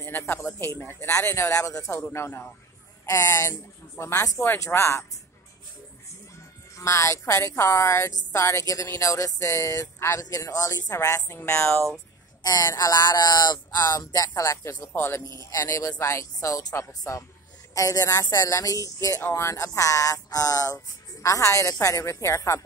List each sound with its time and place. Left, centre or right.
0.3 s a woman's voice: left
1.9 s a woman's voice: left
6.7 s a woman's voice: left
12.4 s a woman's voice: left